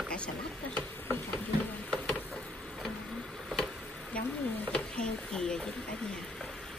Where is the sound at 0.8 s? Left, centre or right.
Centre.